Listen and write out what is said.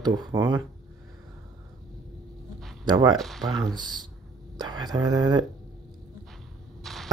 Tuh, oh. Давай, bounce. Давай, давай, давай, давай.